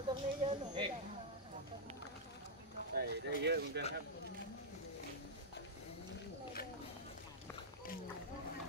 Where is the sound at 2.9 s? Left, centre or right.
Right.